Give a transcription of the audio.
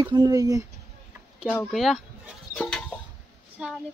ये क्या हो गया?